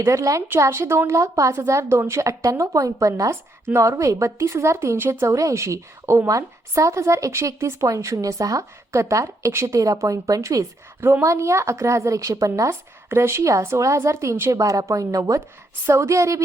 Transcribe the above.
Netherland 402,05,298.50, Norway 32,384, Oman 7,131.06, Qatar 113.25, Romania 11,150, Russia 16,312.90, Saudi Arabia.